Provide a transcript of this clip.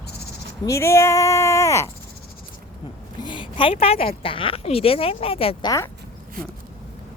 미래야! 살 빠졌다. 미래 살 빠졌다.